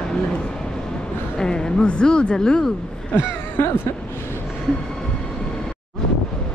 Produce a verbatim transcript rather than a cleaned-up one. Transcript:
Eh, Musée del Louvre.